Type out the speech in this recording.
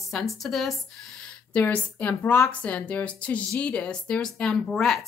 Scents to this. There's Ambroxan, there's Tagetes, there's Ambrette.